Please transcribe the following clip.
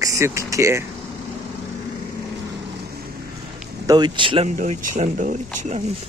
O que que é. Deutschland, Deutschland, Deutschland.